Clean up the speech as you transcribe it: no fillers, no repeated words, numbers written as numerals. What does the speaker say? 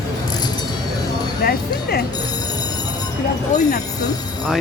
Versin de biraz oynatsın.